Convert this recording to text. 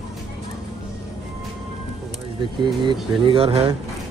तो गाइस देखिए ये एक विनेगर है।